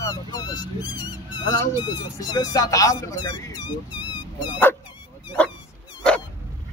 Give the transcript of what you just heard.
أنا أول ما مش لسه هتعلم يا كريم. بلعب.